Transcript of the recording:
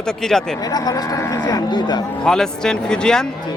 তো কি জাতের? এটা হলস্টাইন ফ্রিজিয়ান, দুই দাঁত। Holstein Friesian.